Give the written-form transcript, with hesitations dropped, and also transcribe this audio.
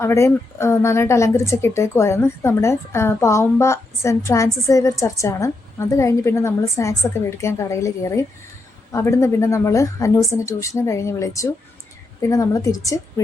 അവിടെയും നന്നായിട്ട് അലങ്കരിച്ചൊക്കെ ഇട്ടേക്കുമായിരുന്നു. നമ്മുടെ പാവുമ്പ സെൻറ്റ് ഫ്രാൻസിസ് സേവ്യർ ചർച്ചാണ്. അത് കഴിഞ്ഞ് പിന്നെ നമ്മൾ സ്നാക്സൊക്കെ മേടിക്കാൻ കടയിൽ കയറി. അവിടുന്ന് പിന്നെ നമ്മൾ അന്നൂസിന് ട്യൂഷന് കഴിഞ്ഞ് വിളിച്ചു. പിന്നെ നമ്മൾ തിരിച്ച്.